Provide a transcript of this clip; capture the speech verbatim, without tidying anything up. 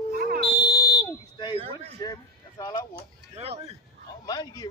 You stay with it, Jeremy. That's all I want. Jeremy. I don't mind you get.